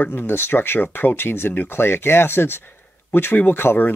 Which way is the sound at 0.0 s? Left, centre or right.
Left.